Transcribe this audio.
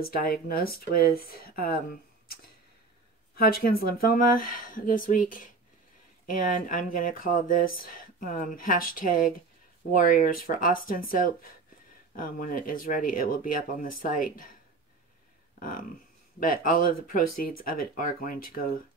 Was diagnosed with Hodgkin's lymphoma this week, and I'm going to call this hashtag Warriors for Austin Soap. When it is ready, it will be up on the site. But all of the proceeds of it are going to go